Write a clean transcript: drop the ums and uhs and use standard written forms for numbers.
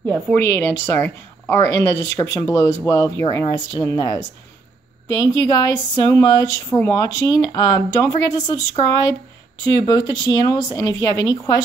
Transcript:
Yeah, 48 inch, sorry, are in the description below as well if you're interested in those. Thank you guys so much for watching. Don't forget to subscribe to both the channels, and if you have any questions,